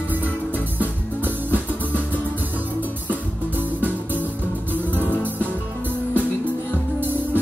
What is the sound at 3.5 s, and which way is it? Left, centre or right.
Music, right.